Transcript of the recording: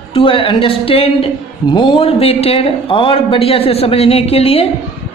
To understand more better, और बढ़िया से समझने के लिए।